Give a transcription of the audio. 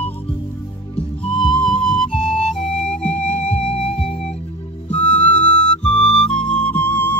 (no speech)